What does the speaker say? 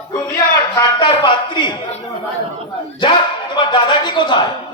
তুমি আমার ঠাট্টার পাত্রী। যাক, তোমার দাদাটি কোথায়?